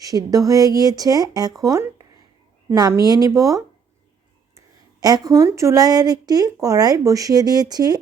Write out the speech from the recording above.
সিদ্ধ হয়ে গিয়েছে, এখন নামিয়ে নিব। এখন চুলায় আর একটি কড়াই বসিয়ে দিয়েছি।